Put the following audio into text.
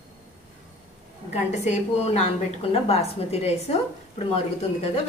గంట సేపు నానబెట్టుకున్న బాస్మతి రైస్ ఇప్పుడు మరుగుతుంది కదా.